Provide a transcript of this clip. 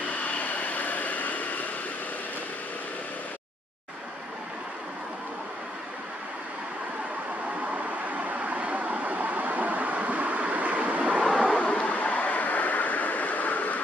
(no speech)